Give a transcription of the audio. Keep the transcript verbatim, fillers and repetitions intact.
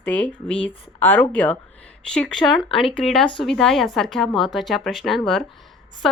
रस्ते, वीज, आरोग्य, शिक्षण आणि क्रीडा सुविधा यासारख्या महत्त्वाच्या प्रश्नांवर.